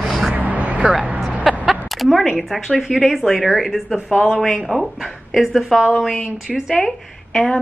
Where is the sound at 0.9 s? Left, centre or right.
Centre.